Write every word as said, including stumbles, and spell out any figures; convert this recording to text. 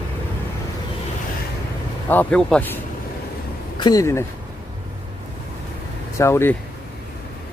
아, 배고파. 씨. 큰일이네. 자, 우리.